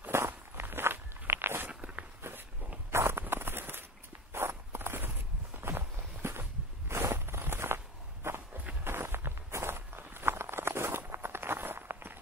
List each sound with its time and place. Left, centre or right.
0.3 s walk: right
1.7 s walk: right
2.9 s a sound: right
4.3 s walk: right